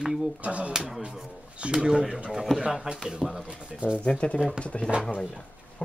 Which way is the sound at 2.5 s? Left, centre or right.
Centre.